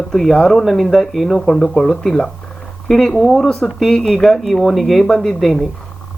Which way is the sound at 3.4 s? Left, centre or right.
Centre.